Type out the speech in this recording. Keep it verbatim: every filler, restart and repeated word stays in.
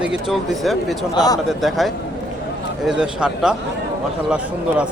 দেখি চলতেছে, পেছনটা আপনাদের দেখায়। এই যে শার্টটা মাশাআল্লাহ সুন্দর আছে।